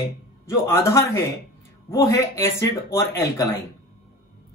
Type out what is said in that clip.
जो आधार है वो है एसिड और एल्कलाइन।